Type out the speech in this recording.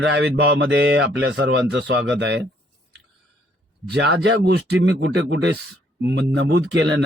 रायवित भावामध्ये आपल्या सर्वांचं स्वागत आहे. ज्या ज्या गोष्टी मी कुठे कुठे नमूद केल्या.